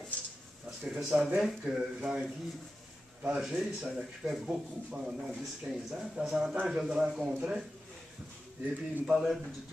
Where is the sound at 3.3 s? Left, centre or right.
Centre.